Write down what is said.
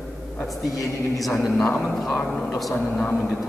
Als diejenigen, die seinen Namen tragen und auf seinen Namen getauft.